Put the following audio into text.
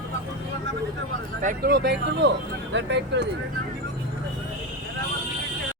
Pack করবো, pack করবো, pack করে দিই।